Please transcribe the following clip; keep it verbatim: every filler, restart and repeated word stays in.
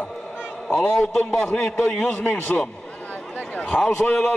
Alovuddin Bahriyevdan yuz ming so'm. Hamsoyalar.